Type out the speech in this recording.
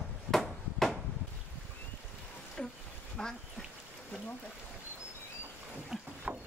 มา